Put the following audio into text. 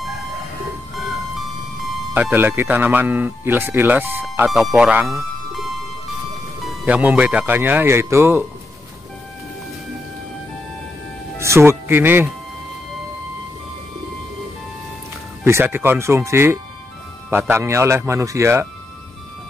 Ada lagi tanaman iles-iles atau porang. Yang membedakannya yaitu suweg ini bisa dikonsumsi batangnya oleh manusia.